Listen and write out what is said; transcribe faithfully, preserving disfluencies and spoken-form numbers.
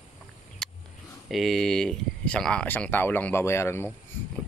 Eh, isang, isang tao lang babayaran mo.